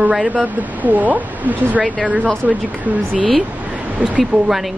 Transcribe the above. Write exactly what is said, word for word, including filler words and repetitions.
We're right above the pool, which is right there. There's also a jacuzzi. There's people running.